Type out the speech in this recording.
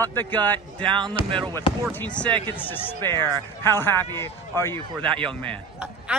Up the gut, down the middle with 14 seconds to spare. How happy are you for that young man?